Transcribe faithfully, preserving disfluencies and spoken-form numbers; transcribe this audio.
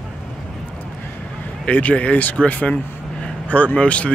A J Ace Griffin hurt most of the